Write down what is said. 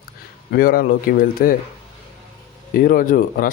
వివరాల్లోకి వెళ్తే, ఈరోజు రాష్ట్ర.